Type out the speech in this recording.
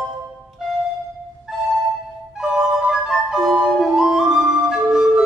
(no speech)